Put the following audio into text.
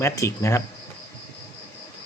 Matrix นะครับ